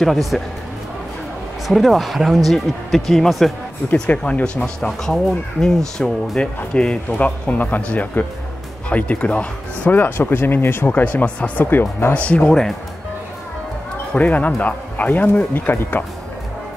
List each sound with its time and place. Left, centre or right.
0.0 s speech: centre
1.7 s speech: centre
3.9 s speech: centre
4.8 s speech: centre
11.6 s speech: left
12.1 s speech: left
14.1 s speech: left